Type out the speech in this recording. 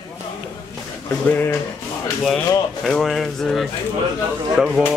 Hey, Ben. Hey, Landry. What's up,